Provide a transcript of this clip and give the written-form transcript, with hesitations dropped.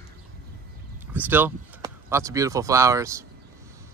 But still, lots of beautiful flowers.